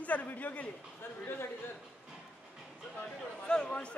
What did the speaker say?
Sir, video के लिए। Sir, वीडियोसाठी sir. Sir, one.